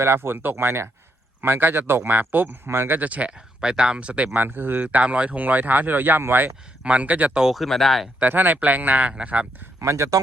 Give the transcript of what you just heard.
เวลาฝนตกมาเนี่ย มันก็จะตกมาปุ๊บ มันก็จะแฉะไปตาม step มันก็คือตามรอยทงรอยเท้าที่เราย่ำไว้ มันก็จะโตขึ้นมาได้ แต่ถ้าในแปลงนานะครับ มันจะต้อง